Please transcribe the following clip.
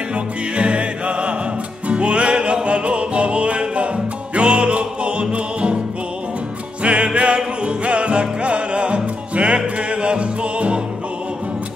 Lo quiera. Vuela, paloma, vuela, yo lo conozco, se le arruga la cara, se queda solo.